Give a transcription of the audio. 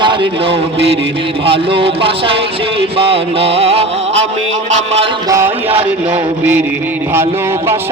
নবীর ভালোবাসায় দিবানা, আমি আমার দয়ার নবীর ভালোবাসা।